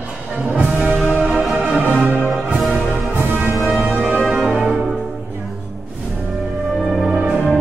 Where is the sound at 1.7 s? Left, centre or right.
Right.